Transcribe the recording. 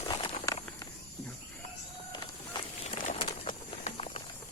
ครับ